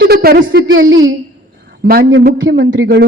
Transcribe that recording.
ಪರಿಸ್ಥಿತಿಯಲ್ಲಿ ಮಾನ್ಯ ಮುಖ್ಯಮಂತ್ರಿಗಳು.